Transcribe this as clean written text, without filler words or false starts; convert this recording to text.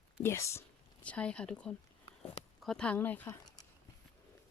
Yes ใช่ค่ะทุกคน ขอถังหน่อยค่ะ